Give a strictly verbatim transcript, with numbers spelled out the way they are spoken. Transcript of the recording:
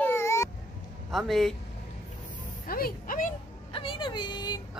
አሜ። አሜን አሜን አሜን አሜን።